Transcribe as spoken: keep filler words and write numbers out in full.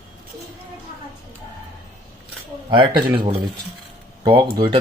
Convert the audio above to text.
আর একটা জিনিস বলে দিচ্ছি, টক দইটা।